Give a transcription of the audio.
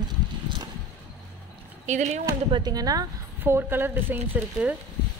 இதுலேயும் வந்து பார்த்திங்கன்னா 4 கலர் டிசைன்ஸ் இருக்குது.